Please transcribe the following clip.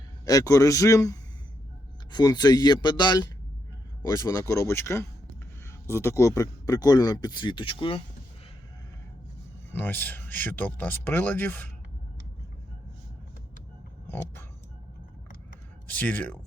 Екорежим. Функція є педаль. Ось вона, коробочка. З такою прикольною підсвіточкою. Ось щиток у нас приладів. Оп. Всі.